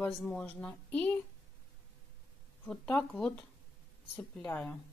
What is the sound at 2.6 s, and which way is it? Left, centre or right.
Speech, centre.